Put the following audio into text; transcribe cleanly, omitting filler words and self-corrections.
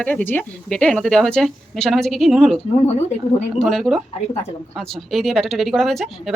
ভিজিয়ে বেটে এর মধ্যে দেওয়া হয়েছে, মেশানো হয়েছে কি কি? নুন হলুদ, নুন হলুদ, একটু ধনের গুঁড়ো আর একটু কাঁচা লঙ্কা। আচ্ছা, এই দিয়ে ব্যাটারটা রেডি করা হয়েছে। এবার।